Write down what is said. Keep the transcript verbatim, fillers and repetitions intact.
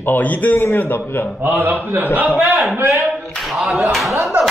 어, 이 등이면 나쁘지 않아. 아, 나쁘지 않아. Not bad, man. 아, 내가 안 한다고.